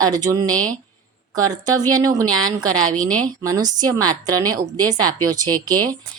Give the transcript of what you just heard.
અર્જુનને કર્તવ્યનું જ્ઞાન કરાવીને મનુષ્ય માત્રને ઉપદેશ આપ્યો છે કે.